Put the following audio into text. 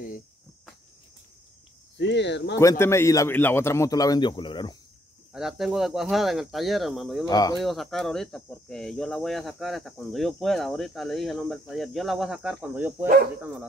Sí, hermano. Cuénteme, ¿y la otra moto la vendió, culebrero? Allá tengo de guardada en el taller, hermano. Yo no la he podido sacar ahorita porque yo la voy a sacar hasta cuando yo pueda. Ahorita le dije al hombre del taller, yo la voy a sacar cuando yo pueda. Ahorita no la.